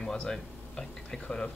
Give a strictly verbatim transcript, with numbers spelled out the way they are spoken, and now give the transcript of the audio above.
Was. I, I, I could have.